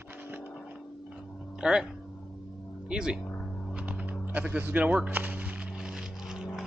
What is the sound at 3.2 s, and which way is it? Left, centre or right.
Vehicle, left.